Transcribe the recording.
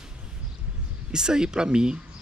Isso aí, pra mim,